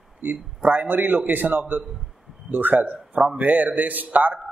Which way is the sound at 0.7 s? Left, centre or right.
Right.